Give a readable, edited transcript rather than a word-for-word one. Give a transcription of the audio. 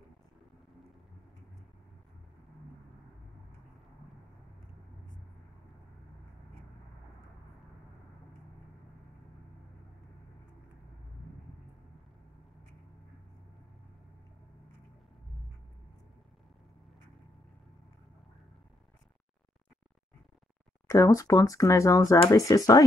Então, os pontos que nós vamos usar vai ser só